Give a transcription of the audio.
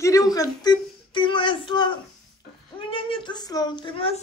Кирюха, ты моя слава. У меня нету слов, ты моя.